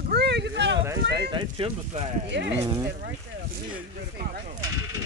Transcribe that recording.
Grill, you got they tender side. Yeah, right there. Right there.